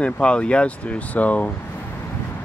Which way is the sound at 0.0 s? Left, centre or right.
Centre.